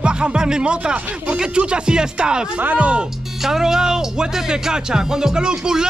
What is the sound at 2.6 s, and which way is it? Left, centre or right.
Speech, right.